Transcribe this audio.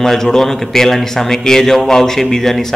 તમારે જોડવાનું કે પહેલાની સામે એ જવાબ આવશે, બીજાની.